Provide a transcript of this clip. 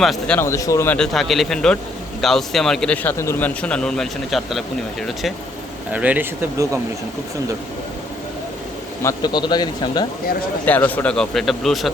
আসতে চান, আমাদের শোরুম অ্যাড্রেস থাকে এলিফেন্ট রোড, গাউসিয়া মার্কেটের সাথে নূর ম্যানশন, আর নূর ম্যানশনের চারতলা পূর্ণিমা। সেটা হচ্ছে রেডের সাথে ব্লু কম্বিনেশন, খুব সুন্দর। মাত্র কত টাকা দিচ্ছি আমরা? 1300 টাকা অফার। এটা ব্লুর সাথে।